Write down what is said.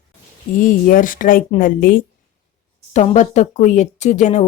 ಈ ಏರ್ ಸ್ಟ್ರೈಕ್ನಲ್ಲಿ 90ಕ್ಕೂ ಹೆಚ್ಚು ಜನ.